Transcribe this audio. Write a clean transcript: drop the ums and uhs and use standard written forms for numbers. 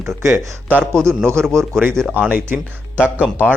ஒன்றுக்கு தற்போது நுகர்வோர் குறைதீர் ஆணையத்தின் தக்கம்.